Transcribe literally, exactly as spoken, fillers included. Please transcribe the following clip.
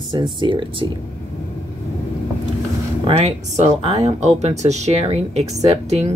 Sincerity. Right? So I am open to sharing, accepting.